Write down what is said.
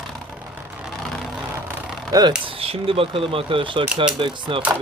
Evet, şimdi bakalım arkadaşlar, Kelbex ne yapabilir?